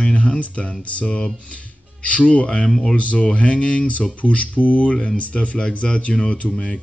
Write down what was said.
In handstand. So sure, I'm also hanging, so push pull and stuff like that, you know, to make